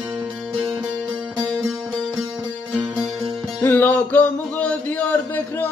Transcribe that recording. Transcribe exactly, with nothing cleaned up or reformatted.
Laka muga Diyarbakır.